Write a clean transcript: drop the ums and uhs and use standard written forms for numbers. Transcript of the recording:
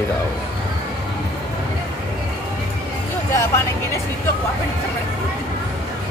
Yo udah apa ning kene situ aku apa.